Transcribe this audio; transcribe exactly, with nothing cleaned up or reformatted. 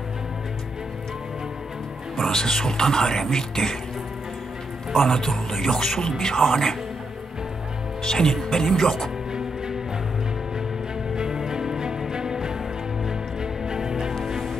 Burası sultan haremi değil. Anadolu'da yoksul bir hane. Senin benim yok.